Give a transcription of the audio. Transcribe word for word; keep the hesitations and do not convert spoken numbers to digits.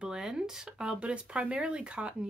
Blend, uh, but it's primarily cotton.